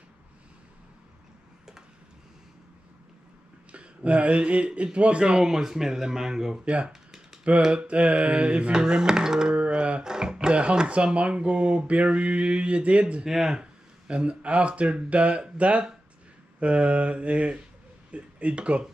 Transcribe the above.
It was You can almost smell the mango. Yeah, but if you remember the Hansa Mango beer you did, Yeah. and after that it got.